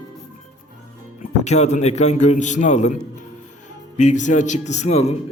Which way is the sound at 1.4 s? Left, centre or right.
Left.